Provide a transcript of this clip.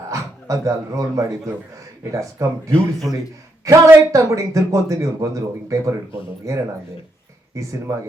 ಅಂತ ಅಲ್ಲಿ ರೋಲ್ ಮಾಡಿದ್ದು. It has come beautifully correct ಅಂದ್ಬಿಟ್ಟು ಹಿಂಗೆ ತಿರ್ಕೊಂತೀನಿ. ಇವ್ರು ಬಂದರು ಹಿಂಗೆ ಪೇಪರ್ ಹಿಡ್ಕೊಂಡು. ಏನಣ್ಣ ಅಂದೆ, ಈ ಸಿನಿಮಾಗೆ.